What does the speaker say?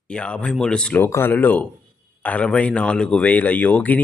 53 శ్లోకాలలో 64,000 యోగిని.